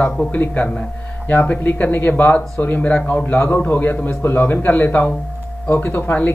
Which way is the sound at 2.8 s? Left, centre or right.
Left.